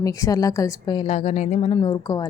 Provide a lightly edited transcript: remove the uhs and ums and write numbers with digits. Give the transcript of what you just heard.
మిక్చర్లా కలిసిపోయేలాగా అనేది మనం నూరుకోవాలి.